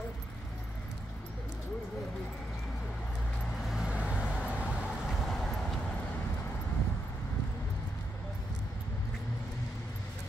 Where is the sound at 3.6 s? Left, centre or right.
Centre.